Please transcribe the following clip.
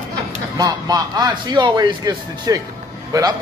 My aunt, she always gets the chicken. But I'm